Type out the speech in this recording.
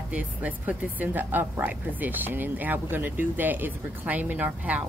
Let's put this in the upright position, and how we're going to do that is reclaiming our power.